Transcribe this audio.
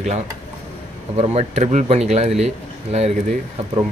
அப்புறமா ட்ரிபிள் பண்ணிக்கலாம், இதுலேயே எல்லாம் இருக்குது. அப்புறம்.